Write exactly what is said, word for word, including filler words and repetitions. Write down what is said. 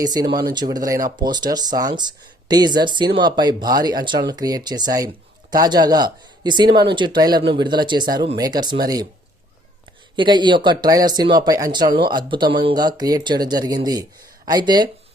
ఈ సినిమా నుంచి విడుదలైన poster, songs, teaser సినిమాపై భారీ అంచనాలను క్రియేట్ చేశాయి. తాజాగా ఈ సినిమా నుంచి ట్రైలర్ను విడుదల చేశారు మేకర్స్. మరి ఇక ఈ యొక్క ట్రైలర్ సినిమాపై అంచనాలను అద్భుతంగా క్రియేట్ చేయడం జరిగింది. అయితే.